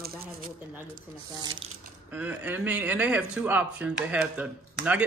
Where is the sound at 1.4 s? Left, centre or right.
Centre.